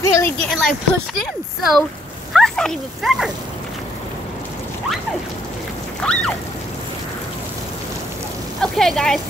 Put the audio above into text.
Barely getting pushed in, so how's that even fair? Okay guys,